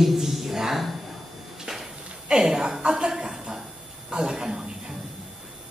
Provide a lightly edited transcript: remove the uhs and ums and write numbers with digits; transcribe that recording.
Elvira era attaccata alla canonica.